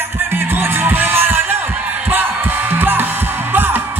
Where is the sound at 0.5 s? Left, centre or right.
Right.